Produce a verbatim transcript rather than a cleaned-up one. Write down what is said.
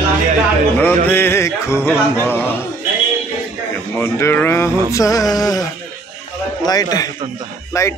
नदेखोमा मन डराउँछ। Light light.